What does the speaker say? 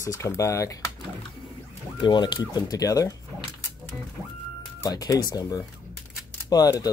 Come back. They want to keep them together by case number, but it doesn't.